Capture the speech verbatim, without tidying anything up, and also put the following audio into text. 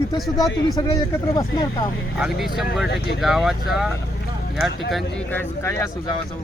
तिथे सुद्धा तुम्ही सगळे एकत्र बसणार का? अगदी शंभर टक्के. गावाचा या ठिकाणची काय काही असो, गावाचा.